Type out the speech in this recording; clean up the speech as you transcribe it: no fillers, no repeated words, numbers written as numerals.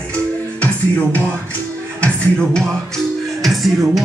I see the walk, I see the walk, I see the walk.